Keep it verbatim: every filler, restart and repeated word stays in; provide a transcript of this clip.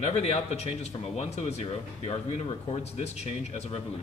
Whenever the output changes from a one to a zero, the Arduino records this change as a revolution.